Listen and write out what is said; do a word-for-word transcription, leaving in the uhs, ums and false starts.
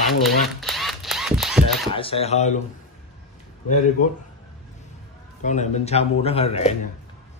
Luôn á, xe tải xe hơi luôn. Very good. Con này mình sao mua nó hơi rẻ nha.